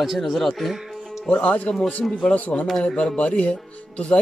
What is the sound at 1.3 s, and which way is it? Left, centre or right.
Speech, left.